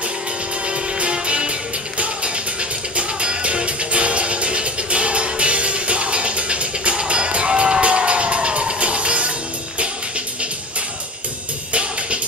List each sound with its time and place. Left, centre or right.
0.7 s music: right
3.0 s music: right